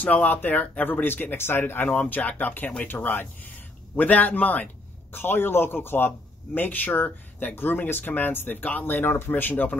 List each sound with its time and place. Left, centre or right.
0.0 s a man's voice: left